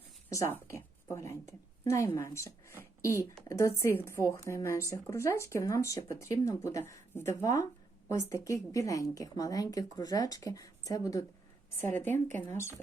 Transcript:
Жабки, погляньте, найменше. І до цих двох найменших кружечків нам ще потрібно буде два ось таких біленьких, маленьких кружечки. Це будуть серединки.